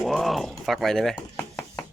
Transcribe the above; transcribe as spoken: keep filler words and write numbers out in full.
ฝากไว้ได้ไหม